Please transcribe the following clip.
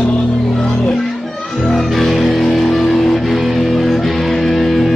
Hello, everybody.